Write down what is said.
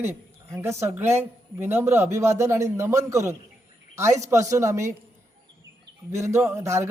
हांकां सगळ्यांक विनम्र अभिवादन आनी नमन करून आयज पासून आमी धारगळ.